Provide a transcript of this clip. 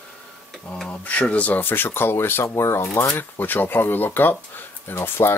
I'm sure there's an official colorway somewhere online, which I'll probably look up, and I'll flash.